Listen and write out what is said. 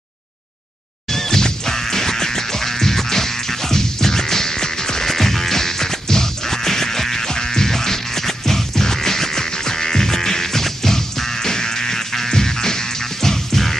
(no speech)